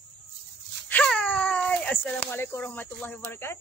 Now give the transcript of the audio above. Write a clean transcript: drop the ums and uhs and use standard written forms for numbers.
Hai, Assalamualaikum warahmatullahi wabarakatuh.